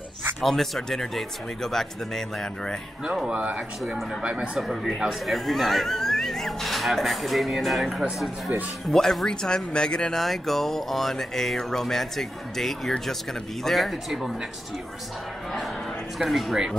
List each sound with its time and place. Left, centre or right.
0.4 s speech: centre
3.3 s speech: centre
3.8 s speech: centre
4.2 s speech: centre
8.9 s speech: centre
16.2 s speech: centre